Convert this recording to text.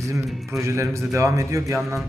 Bizim projelerimiz de devam ediyor. Bir yandan.